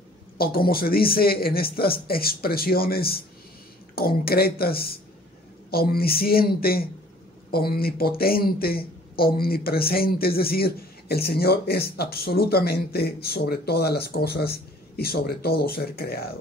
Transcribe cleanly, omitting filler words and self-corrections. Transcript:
O como se dice en estas expresiones concretas, omnisciente, omnipotente, omnipresente, es decir, el Señor es absolutamente sobre todas las cosas y sobre todo ser creado.